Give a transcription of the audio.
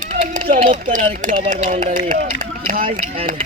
চমৎকার আরেকটি over boundary, high and.